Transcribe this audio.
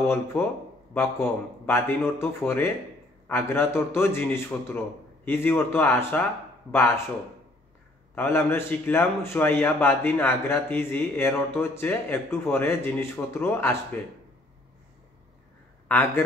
অল্প বা কম, বাদিন অর্থ পরে, আগ্রাত অর্থ জিনিসপত্র, হিজি অর্থ আসা বা আসো। তাহলে আমরা শিখলাম সোয়াইয়া বাদিন আগ্রাত হিজি, এর অর্থ হচ্ছে একটু পরে জিনিসপত্র আসবে।